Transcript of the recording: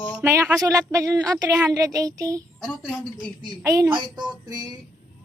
May nakasulat ba dun, oh, 380? Ano 380? Ayun, oh. Ah, ito, 3.